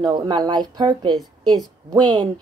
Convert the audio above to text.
My life purpose is when